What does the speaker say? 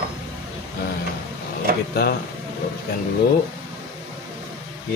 Nah, lalu kita luruskan dulu.